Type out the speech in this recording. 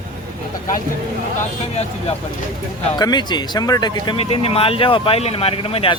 आता कालच्या तुलनेत आज कमी असतील व्यापारी. कमीच आहे, 100% कमी. त्यांनी माल जेव्हा पाहिले ना मार्केटमध्ये आज.